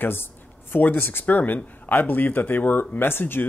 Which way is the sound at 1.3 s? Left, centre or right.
Left.